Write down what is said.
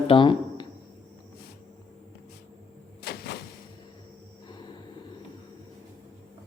மாட்டோம்.